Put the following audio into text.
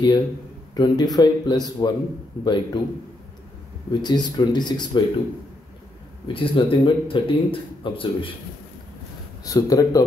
Here 25 plus 1 by 2, which is 26 by 2, which is nothing but 13th observation. So correct.